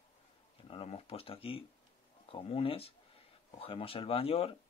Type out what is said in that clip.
Que no lo hemos puesto aquí, comunes, cogemos el mayor.